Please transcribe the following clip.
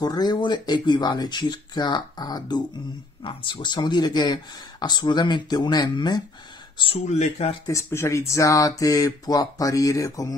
Scorrevole equivale circa ad un, anzi possiamo dire che è assolutamente un M. Sulle carte specializzate può apparire come